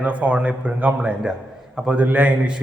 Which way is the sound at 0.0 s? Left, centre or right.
Centre.